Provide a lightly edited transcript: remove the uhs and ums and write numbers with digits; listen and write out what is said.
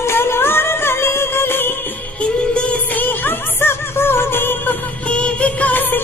और गली गली, हिंदी से हम सबको देखो हे विकास।